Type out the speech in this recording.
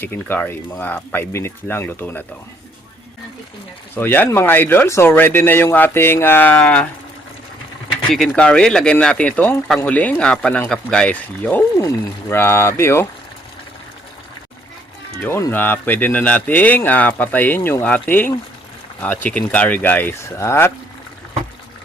Chicken curry. Mga 5 minutes lang, luto na to. So yan mga idol, so ready na yung ating chicken curry. Lagyan natin itong panghuling panangkap guys. Yun, grabe oh. Yun, pwede na nating patayin yung ating chicken curry guys. At